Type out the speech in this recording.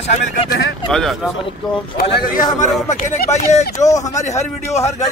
शामिल करते हैं। ये हमारे मैकेनिक भाई है जो हमारी हर वीडियो हर गाड़ी।